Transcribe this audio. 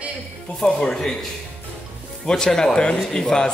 Por favor, gente. Vou tirar minha thumb e vaza.